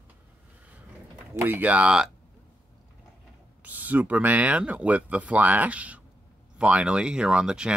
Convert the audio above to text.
We got Superman with the Flash, finally here on the channel.